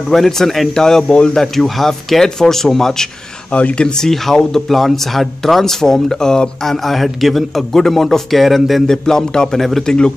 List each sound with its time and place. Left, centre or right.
0.1 s speech: centre
1.0 s speech: left
1.3 s speech: centre
3.5 s speech: left
3.8 s speech: centre
8.8 s speech: centre